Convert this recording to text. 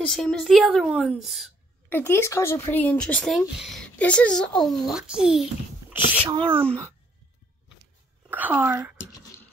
The same as the other ones. These cards are pretty interesting. This is a Lucky Charm car.